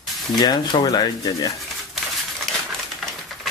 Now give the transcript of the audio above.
盐稍微来一点点。